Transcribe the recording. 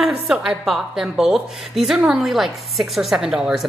So I bought them both. These are normally like $6 or $7 a